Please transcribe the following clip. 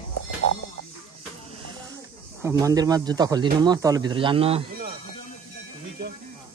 मन्दिरमा जुत्ता खोलिदिनु, म तलभित्र जान्न।